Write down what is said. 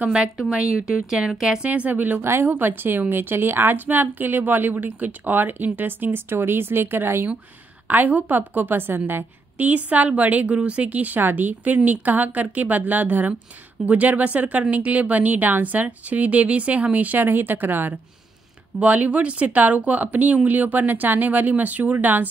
Welcome back to my YouTube channel. कैसे हैं सभी लोग? I hope अच्छे होंगे। चलिए आज मैं आपके लिए बॉलीवुड की कुछ और इंटरेस्टिंग स्टोरीज लेकर आई हूँ। I hope आपको पसंद आए। 30 साल बड़े गुरु से की शादी, फिर निकाह करके बदला धर्म, गुजर बसर करने के लिए बनी डांसर, श्रीदेवी से हमेशा रही तकरार। बॉलीवुड सितारों को अपनी उंगलियों पर नचाने वाली मशहूर डांसर।